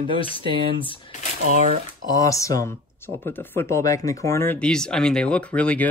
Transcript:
Those stands are awesome. So I'll put the football back in the corner. These, I mean, they look really good.